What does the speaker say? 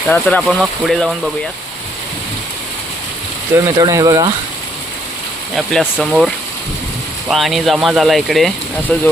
चला तर आपण मग पुढे जाऊन बघूयात. तर मित्रांनो, हे बघा, हे आपल्या समोर पाणी जमा झाला इकडे असं.